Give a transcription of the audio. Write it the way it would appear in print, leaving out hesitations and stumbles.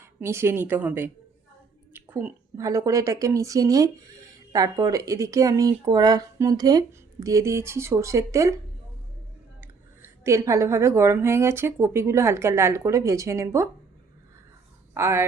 মিশিয়ে নিতে হবে। খুব ভালো করে এটাকে মিশিয়ে নিয়ে তারপর এদিকে আমি কড়ার মধ্যে দিয়ে দিয়েছি সর্ষের তেল। তেল ভালোভাবে গরম হয়ে গেছে, কপিগুলো হালকা লাল করে ভেজে নেব। আর